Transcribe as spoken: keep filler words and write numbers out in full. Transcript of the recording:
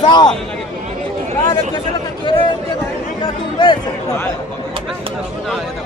Claro, que eso es lo que quiere es que un beso.